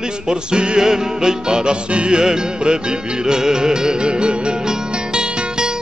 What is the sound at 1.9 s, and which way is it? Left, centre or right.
Music, right.